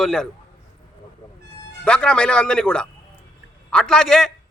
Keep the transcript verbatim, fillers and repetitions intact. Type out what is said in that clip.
తోలినారు డ్వాక్రా మహిళలందరినీ కూడా. అట్లాగే.